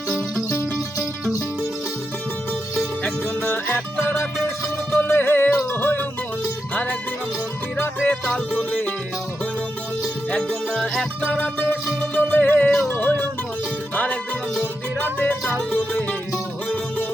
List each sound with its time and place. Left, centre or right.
0.1 s music: centre
3.0 s music: left
4.9 s music: left
8.5 s music: left
11.2 s music: left
12.9 s speech: left
13.9 s music: left